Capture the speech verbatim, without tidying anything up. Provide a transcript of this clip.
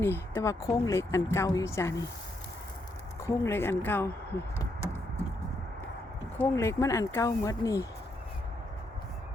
นี่ แต่ว่าโครงเหล็กอันเก่าอยู่จ้านี่ โครงเหล็กอันเก่า โครงเหล็กมันอันเก่าหมดนี่